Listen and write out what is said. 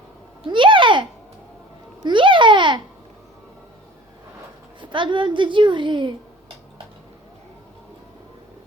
Nie! Nie! Wpadłem do dziury.